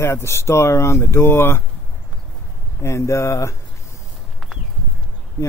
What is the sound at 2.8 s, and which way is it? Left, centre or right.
Speech, left.